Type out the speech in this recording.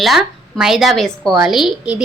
మైదా వేసుకోవాలి. ఇది.